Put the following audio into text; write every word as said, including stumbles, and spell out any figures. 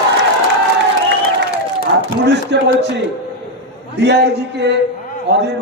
আর পুলিশকে বলছি, ডিআইজি কে অধীর।